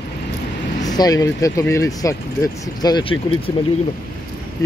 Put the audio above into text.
Sa invaliditetom ili sa dečjim kolicima, ljudima.